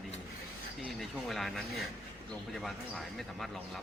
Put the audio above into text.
ที่ในช่วงเวลานั้นเนี่ยโรงพยาบาลทั้งหลายไม่สามารถรองรับ